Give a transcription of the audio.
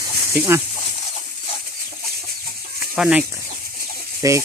พลิกมา ข้อในเป